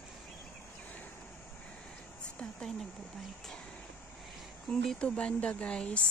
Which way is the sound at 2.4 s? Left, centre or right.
Centre.